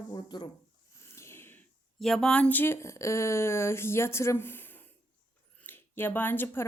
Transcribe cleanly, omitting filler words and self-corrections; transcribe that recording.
Bu durum. Yabancı yatırım, yabancı para.